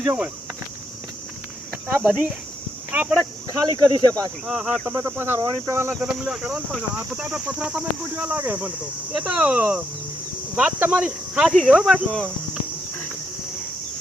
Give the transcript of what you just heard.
જવાય. આ બધી આપણે ખાલી કરી છે પાછી. હા, તમે તો પાછા રોણી પેલાના જન્મ લ્યા કરો ને પાછા. આ બધા તો પથરા તમે જ ગોઠવ્યા લાગે મને તો. એ તો વાત તમારી સાચી છે હો પાછી. હા.